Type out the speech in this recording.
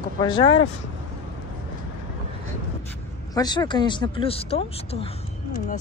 Пожаров. Большой, конечно, плюс в том, что у нас